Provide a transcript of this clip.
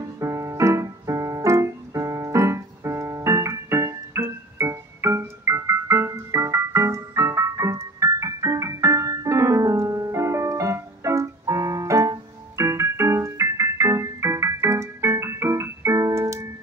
(no speech)